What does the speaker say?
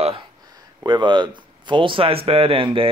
We have a full-size bed and